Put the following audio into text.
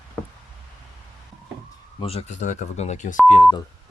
Boże, jak to z daleka wygląda, jaki spierdol.